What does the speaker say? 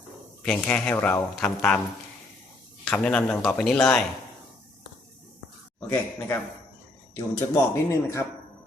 เพียงแค่ให้เราทำตาม คำแนะนำดังต่อไปนี้เลย โอเคนะครับ เดี๋ยวผมจะบอกนิดนึงนะครับ